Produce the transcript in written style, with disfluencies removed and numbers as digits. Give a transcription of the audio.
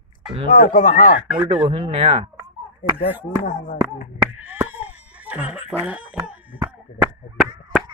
Kau kamaha. Mui to gohin ne ya. Eda suna haba. Pala.